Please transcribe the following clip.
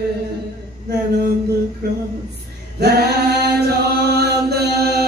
That on the cross, that on the